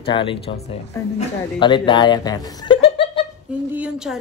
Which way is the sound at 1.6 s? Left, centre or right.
Centre.